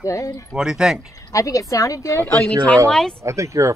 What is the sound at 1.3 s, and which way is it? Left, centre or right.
Speech, left.